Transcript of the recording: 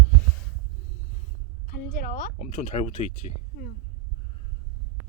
간지러워? 엄청 잘 붙어 있지. 응.